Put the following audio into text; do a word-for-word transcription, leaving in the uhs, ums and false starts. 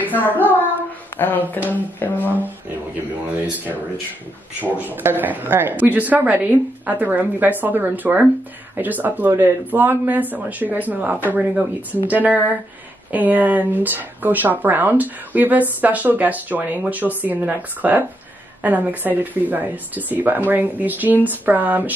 Oh, get them, get them on. You will give me one of these, can't reach. Short or something. Okay, all right. We just got ready at the room. You guys saw the room tour. I just uploaded Vlogmas. I want to show you guys my little outfit. We're gonna go eat some dinner and go shop around. We have a special guest joining, which you'll see in the next clip, and I'm excited for you guys to see. But I'm wearing these jeans from